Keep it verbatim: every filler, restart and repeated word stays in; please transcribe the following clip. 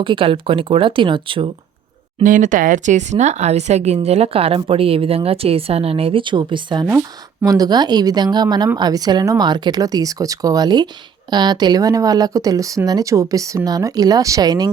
కలుపుకొని కూడా తినొచ్చు. నేను తయారు చేసిన అవిసె గింజల కారం పొడి ఏ విధంగా చేశాను అనేది చూపిస్తాను. ముందుగా ఈ విధంగా మనం అవిసెలను మార్కెట్లో తీసుకొచ్చుకోవాలి. తెలియని వాళ్ళకు తెలుస్తుందని చూపిస్తున్నాను. ఇలా షైనింగ్.